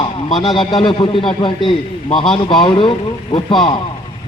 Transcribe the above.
మన గడ్డలో పుట్టినటువంటి మహానుభావుడు, గొప్ప.